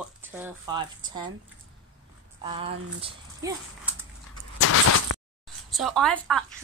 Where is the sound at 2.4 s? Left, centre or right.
Centre.